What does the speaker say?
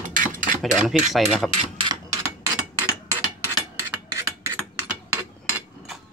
เราจะเอาน้ำพริกใส่แล้วครับ